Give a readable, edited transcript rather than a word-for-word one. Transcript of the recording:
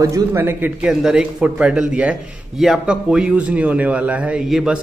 बावजूद मैंने किट के अंदर एक फुट पेडल दिया है, ये आपका कोई यूज़ नहीं होने वाला है, ये बस।